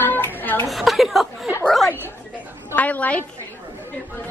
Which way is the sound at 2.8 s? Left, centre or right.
Left.